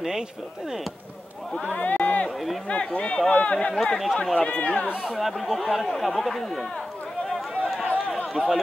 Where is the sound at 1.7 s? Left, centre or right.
Left.